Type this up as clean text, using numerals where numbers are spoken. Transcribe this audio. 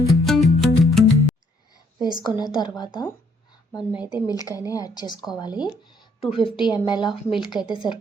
వేసుకున్న తర్వాత మనమైతే మిల్క్ అయినా యాడ్ చేసుకోవాలి. 250 ml of milk అయితే.